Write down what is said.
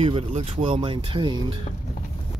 But it looks well maintained.